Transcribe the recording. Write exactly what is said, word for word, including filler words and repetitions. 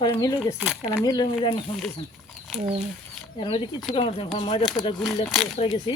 পরে মিলে গেছি, তাহলে মিলে মিলে আমি ফোন দিয়েছেন। এর মধ্যে কিছু কামড় দেন, ময়দা সয়দা গুললে করে গেছি।